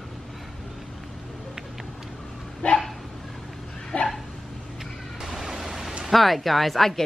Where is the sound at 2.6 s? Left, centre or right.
Left.